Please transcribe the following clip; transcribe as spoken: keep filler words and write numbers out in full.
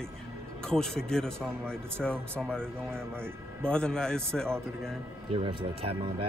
Coach forget or something, like to tell somebody to go in, like. But other than that, it's set all through the game. You ever have to like tap him on the back?